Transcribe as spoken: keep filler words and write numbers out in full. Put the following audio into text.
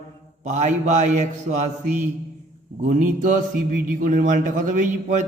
Pi by একশো আশি গুণিত সিবিডি কোণের মানটা কত পেয়েছি?